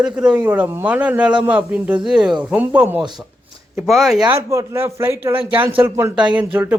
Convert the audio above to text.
இருக்கிறவங்களோட மனநிலைமை அப்படின்றது ரொம்ப மோசம். இப்போ ஏர்போர்ட்டில் ஃப்ளைட்டெல்லாம் கேன்சல் பண்ணிட்டாங்கன்னு சொல்லிட்டு.